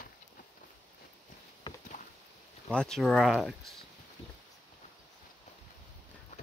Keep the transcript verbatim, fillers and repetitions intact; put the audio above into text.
Lots of rocks.